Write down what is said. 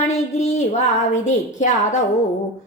ഗ്രീവാ വിധിഖ്യാതൗ.